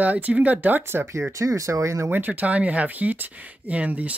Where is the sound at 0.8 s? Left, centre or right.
Right.